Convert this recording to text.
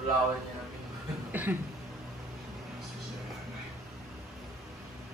Laway niya namin.